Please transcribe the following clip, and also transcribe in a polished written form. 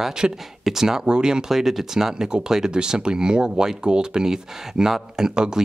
Ratchet. It's not rhodium plated, it's not nickel plated, there's simply more white gold beneath, not an ugly